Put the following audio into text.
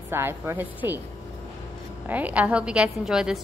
Side for his tea. All right, I hope you guys enjoy this.